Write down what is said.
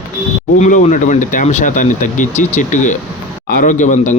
భూమిలో ఉన్నటువంటి తేమ శాతాన్ని తగ్గించి చెట్టు ఆరోగ్యవంతంగా.